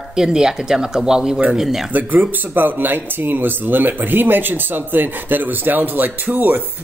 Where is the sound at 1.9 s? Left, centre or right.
Right.